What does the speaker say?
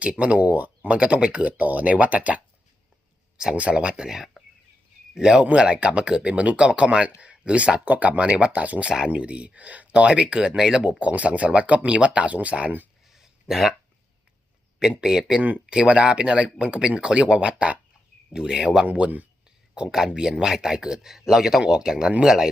จิตมโนมันก็ต้องไปเกิดต่อในวัฏจักร สังสารวัฏนั่นแหละ แล้วเมื่อไหร่กลับมาเกิดเป็นมนุษย์ก็เข้ามาหรือสัตว์ก็กลับมาในวัฏฏะสงสารอยู่ดี ต่อให้ไปเกิดในระบบของสังสารวัฏก็มีวัฏฏะสงสาร นะฮะ เป็นเปรตเป็นเทวดาเป็นอะไรมันก็เป็นเขาเรียกว่าวัฏฏะ อยู่แล้ววังวน ของการเวียนว่ายตายเกิด เราจะต้องออกจากนั้นเมื่อไหร่